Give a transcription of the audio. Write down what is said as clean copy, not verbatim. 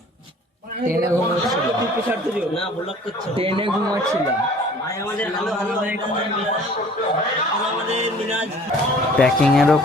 ট্রেনে ঘুমোচ্ছিলাম। না, ব্লক করছে। ট্রেনে ঘুমাচ্ছিলাম। ভাই আমাদের হ্যালো হ্যালো আমাদের মিনাজ। প্যাকিংয়েরও।